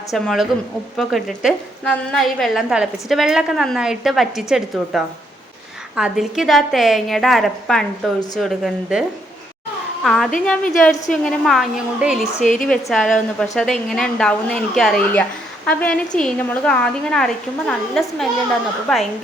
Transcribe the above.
പച്ചമുളകും ഉപ്പൊക്കെ ഇട്ടിട്ട് നന്നായി വെള്ളം തിളപ്പിച്ചിട്ട് വെള്ളമൊക്കെ നന്നായിട്ട് വറ്റിച്ചെടുത്തു കേട്ടോ. അതിലേക്ക് ഇതാ തേങ്ങയുടെ അരപ്പാണ് കേട്ടോ ഒഴിച്ചു കൊടുക്കുന്നത്. ആദ്യം ഞാൻ വിചാരിച്ചു ഇങ്ങനെ മാങ്ങ കൊണ്ട് എലിശ്ശേരി വെച്ചാലോ എന്ന്. പക്ഷെ അതെങ്ങനെ ഉണ്ടാവുമെന്ന് എനിക്കറിയില്ല. അപ്പോൾ ഞാൻ ചീനമുളക് ആദ്യം ഇങ്ങനെ അരയ്ക്കുമ്പോൾ നല്ല സ്മെല്ലുണ്ടായിരുന്നു. അപ്പോൾ ഭയങ്കര